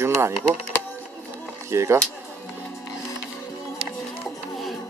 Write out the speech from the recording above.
는 아니고 얘가.